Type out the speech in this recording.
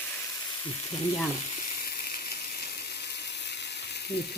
เคียงย่าง มี